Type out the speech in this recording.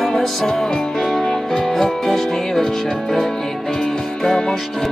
Sám a každý večer pre iných kamoš.